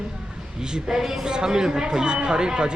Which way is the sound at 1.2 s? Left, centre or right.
Right.